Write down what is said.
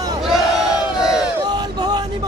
बोल Bhavani.